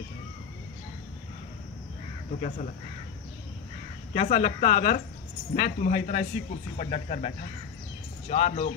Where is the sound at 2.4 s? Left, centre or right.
Left.